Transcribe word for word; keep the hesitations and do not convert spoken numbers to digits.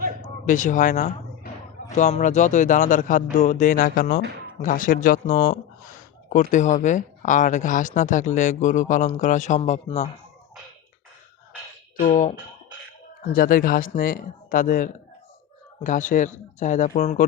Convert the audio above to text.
বেশি হয় না। তো আমরা যতই দানাদার খাদ্য দেই না কেন ঘাসের যত্ন করতে হবে, আর ঘাস না থাকলে গরু পালন করা সম্ভব না। তো যাদের ঘাস নেই তাদের ঘাসের চাহিদা পূরণ করতে।